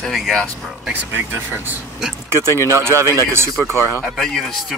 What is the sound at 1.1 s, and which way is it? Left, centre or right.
Speech, right.